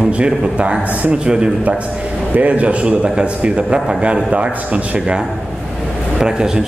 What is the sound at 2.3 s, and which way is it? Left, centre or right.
A man's voice, right.